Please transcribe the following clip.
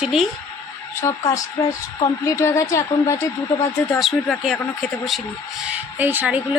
সব কাজ বাজ কমপ্লিট হয়ে গেছে। এখন বাজে 2টো বাজতে 10 মিনিট বাকি, এখনও খেতে বসিনি। এই শাড়িগুলো।